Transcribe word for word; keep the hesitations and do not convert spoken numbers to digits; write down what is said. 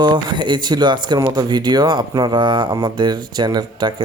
তো এই ছিল আজকের মতো ভিডিও। আপনারা আমাদের চ্যানেলটাকে।